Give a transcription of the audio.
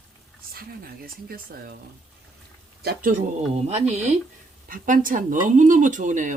살아나게 생겼어요. 짭조름하니 밥 반찬 너무너무 좋으네요.